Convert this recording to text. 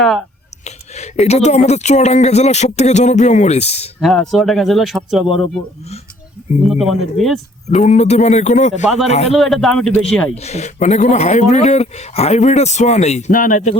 এটা তো আমাদের চুয়াডাঙ্গা জেলার সব থেকে জনপ্রিয় মরিচ। হ্যাঁ, চুয়াডাঙ্গা জেলার সবচেয়ে বড় উন্নত মানের বীজ। উন্নত মানের কোনো বাজারে গেলেও এটা দাম একটু বেশি হয়। মানে কোনো হাইব্রিডের ছোঁয়া নেই। না না, এতে।